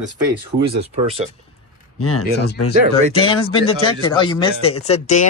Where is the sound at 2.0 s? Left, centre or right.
Left.